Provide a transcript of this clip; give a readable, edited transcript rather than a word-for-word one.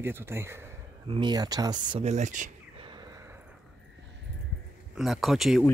Tutaj mija czas, sobie leci. Na kociej ulicy.